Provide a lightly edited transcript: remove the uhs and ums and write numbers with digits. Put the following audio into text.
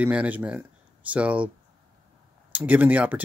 Management. So given the opportunity.